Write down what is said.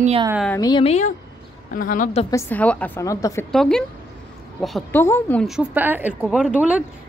الدنيا مية مية. أنا هنضف بس، هوقف انضف الطاجن واحطهم ونشوف بقى الكبار دولت.